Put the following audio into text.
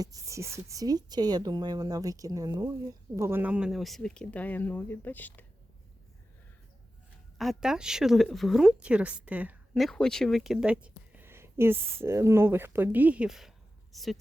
Ці суцвіття, я думаю, вона викине нові, бо вона в мене ось викидає нові, бачите? А та, що в ґрунті росте, не хоче викидати із нових побігів.